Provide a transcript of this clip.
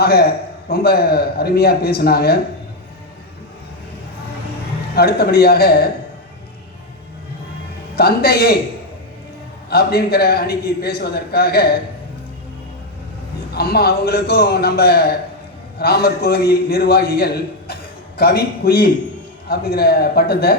ஆக ரொம்ப அருமையாக பேசினாங்க. அடுத்தபடியாக தந்தையே அப்படிங்கிற அணிக்கு பேசுவதற்காக அம்மா அவங்களுக்கும் நம்ம ராமர் கோவில் நிர்வாகிகள் கவி குயில் அப்படிங்கிற பட்டத்தை.